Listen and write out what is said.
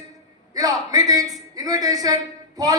ఇలా meetings, invitation.